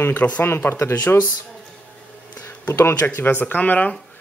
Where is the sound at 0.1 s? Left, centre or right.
Left.